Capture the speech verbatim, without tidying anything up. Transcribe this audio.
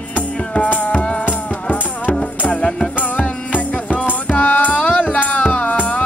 ගලන දොලන එක සෝදාලා.